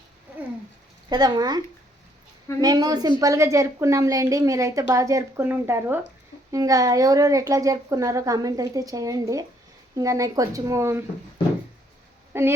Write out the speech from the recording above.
కదమ్మా. మేము సింపుల్గా జరుపుకున్నాంలేండి, మీరైతే బాగా జరుపుకుని ఉంటారు. ఇంకా ఎవరెవరు ఎట్లా జరుపుకున్నారో కామెంట్ అయితే చేయండి. ఇంకా నాకు కొంచెము.